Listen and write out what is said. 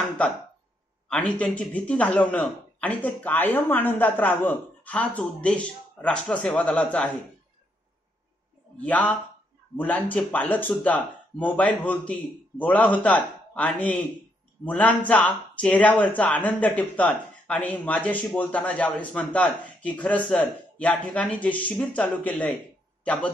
सांगतात आणि त्यांची भीती घालवणं आणि ते कायम आनंदात राहावं हाच उद्देश राष्ट्र सेवा दलाचा आहे. या मुलांचे पालक सुद्धा मोबाईल भोवती गोळा होतात आणि मुलांचा चेहऱ्यावरचा आनंद टिपतात आणि माझ्याशी बोलताना ज्यावेळेस म्हणतात की खरंच सर, या ठिकाणी जे शिबिर चालू केलंय त्याबद्दल.